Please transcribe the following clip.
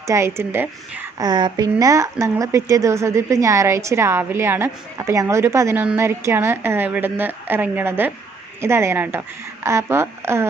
ആയിട്ടുണ്ട്. പിന്നെ ഞങ്ങൾ പിറ്റേ ദിവസം, ഇതിപ്പോൾ ഞായറാഴ്ച രാവിലെയാണ്. അപ്പോൾ ഞങ്ങളൊരു 11:30-ക്കാണ് ഇവിടുന്ന് ഇറങ്ങണത്. ഇതളിയനാണ് കേട്ടോ. അപ്പോൾ.